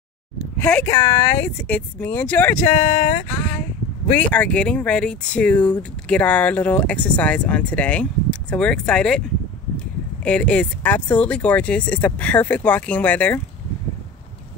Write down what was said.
Hey guys, it's me and Georgia. Hi. We are getting ready to get our little exercise on today. So we're excited. It is absolutely gorgeous. It's the perfect walking weather.